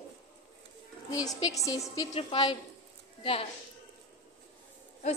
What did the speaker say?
The species petrified the.